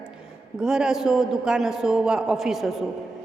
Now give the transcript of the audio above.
घर असो, दुकान असो वा ऑफिस असो.